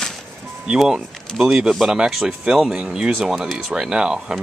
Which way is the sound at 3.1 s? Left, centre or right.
Centre.